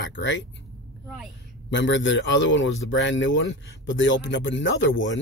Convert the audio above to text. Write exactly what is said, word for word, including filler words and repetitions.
Right? Right. Remember, the other one was the brand new one, but they opened up another one.